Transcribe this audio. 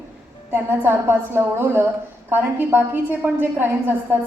त्यांना 4-5ला उडवलं, कारण की बाकीचे पण जे क्राईम्स असतात.